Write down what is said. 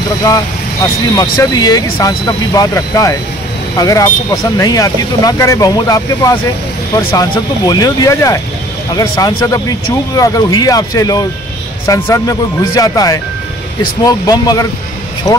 का असली मकसद ये है कि सांसद अपनी बात रखता है। अगर आपको पसंद नहीं आती तो ना करें, बहुमत आपके पास है, पर सांसद को बोलने तो दिया जाए। अगर सांसद अपनी चूक अगर हुई है आपसे, लो संसद में कोई घुस जाता है, स्मोक बम अगर छोड़।